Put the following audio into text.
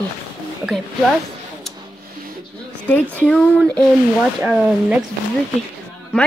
Okay, plus, stay tuned and watch our next video.